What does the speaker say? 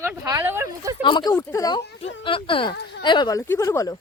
ভালো করে মুখস্থ। আমাকে উঠতে দাও। এবার বলো, কি করে বলো?